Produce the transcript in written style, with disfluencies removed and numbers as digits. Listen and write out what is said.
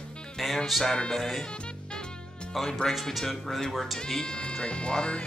and Saturday. Only breaks we took really were to eat and drink water.